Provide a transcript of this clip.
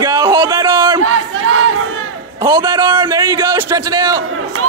Go, hold that arm. Hold that arm. There you go. Stretch it out.